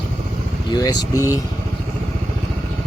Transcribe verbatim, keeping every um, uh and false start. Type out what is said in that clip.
U S B.